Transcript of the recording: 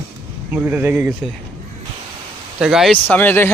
মুরগিটা রেগে গেছে। তো গাইস, আমি।